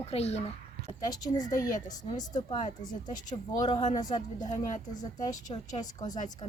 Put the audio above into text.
України. За те, що не здаєтесь, не відступаєте, за те, що ворога назад відганяєте, за те, що честь козацька.